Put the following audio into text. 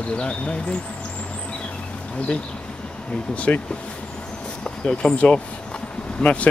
That maybe. You can see that comes off. Maths.